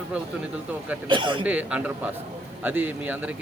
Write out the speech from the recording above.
ప్రభుత్వ నిధులతో కట్టినటువంటి అండర్ పాస్ అది మీ అందరికీ.